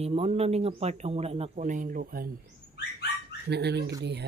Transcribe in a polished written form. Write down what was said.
Mao na ni nga part ang wala nako na hinluan. Ana na lang gid.